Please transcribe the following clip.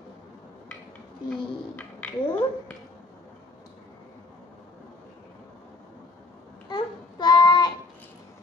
Tiga. Empat.